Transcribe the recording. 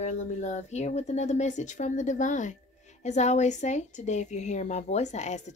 Lumi Love here with another message from the divine. As I always say, today if you're hearing my voice, I ask that